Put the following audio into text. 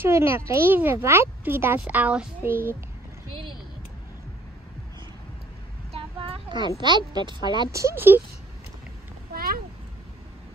Für eine riesige Wald, wie das aussieht. Ein Waldbett voller Chilis. Wow.